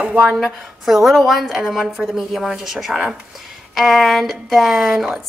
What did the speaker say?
One for the little ones and then one for the medium one, which is Shoshanna. And then let's